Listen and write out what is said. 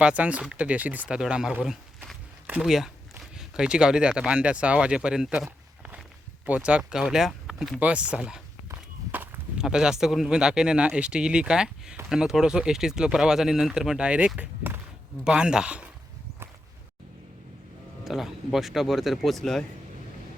5ांक सुटतली अशी दिसता दोडामार्गवरून. बघूया खयची गावली ते आता. बांद्यात 6 वाजेपर्यंत पोचाक गावल्या बस झाला. आता जास्त करून तुम्ही दाखवणे ना, ST इली काय आणि मग थोडंसं STतलो प्रवास आणि नंतर मग डायरेक्ट बांदा. चला, बस स्टॉपवर तर पोचलो आहे.